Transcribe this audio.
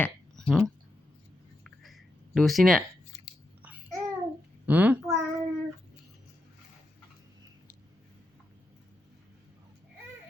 หืม ดูสิเนี่ย หืม